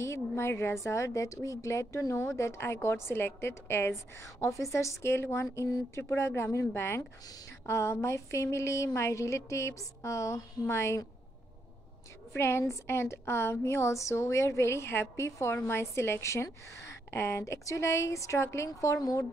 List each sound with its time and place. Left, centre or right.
0.0 s a woman's voice: left
4.2 s a woman's voice: left
12.3 s a woman's voice: left